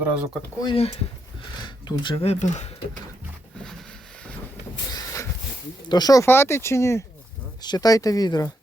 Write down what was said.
Одразу каткує. Тут же вибив. То що, фатить чи ні? Считайте відра.